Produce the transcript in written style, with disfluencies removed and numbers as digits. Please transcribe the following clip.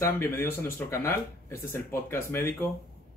Están? Bienvenidos a nuestro canal. Este es el podcast médico.